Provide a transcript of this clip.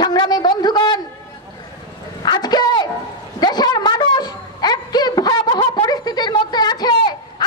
সংগ্রামী বন্ধুগণ, আজকে দেশের মানুষ একটি ভয়াবহ পরিস্থিতির মধ্যে আছে।